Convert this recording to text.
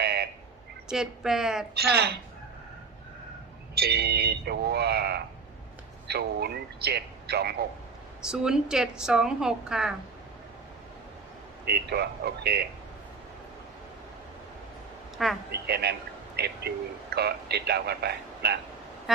8 78ค่ะ สี่ตัว 0726 0726ค่ะ สี่ตัว โอเค ค่ะ มีแค่นั้น FC ก็ติดตามกันไปนะ